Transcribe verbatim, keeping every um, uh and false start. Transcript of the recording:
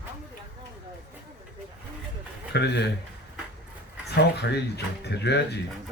그러지. 사온 가격이 좀 대줘야지.